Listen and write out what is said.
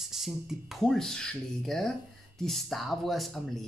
Sind die Pulsschläge, die Star Wars am Leben.